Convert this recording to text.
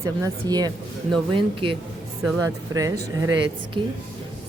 У нас є новинки: салат фреш грецький.